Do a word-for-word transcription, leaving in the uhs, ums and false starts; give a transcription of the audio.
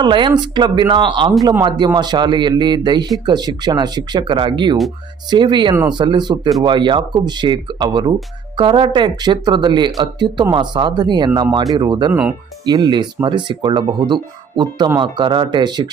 Lions ಕ್ಲಬ್ಬಿನ ಆಂಗ್ಲ ಮಾಧ್ಯಮ ಶಾಲೆಯಲ್ಲಿ ದೈಹಿಕ ಶಿಕ್ಷಣ ಶಿಕ್ಷಕರಾಗಿಯೂ ಸೇವೆಯನ್ನು ಸಲ್ಲಿಸುತ್ತಿರುವ ಯಾಕೂಬ್ ಶೇಖ್ ಅವರು ಕರಾಟೆ ಕ್ಷೇತ್ರದಲ್ಲಿ ಅತ್ಯುತ್ತಮ ಸಾಧನೆಯನ್ನ ಮಾಡಿರುವುದನ್ನು ಇಲ್ಲಿ ಸ್ಮರಿಸಿಕೊಳ್ಳಬಹುದು. ಉತ್ತಮ ಕರಾಟೆ ಶಿಕ್ಷ.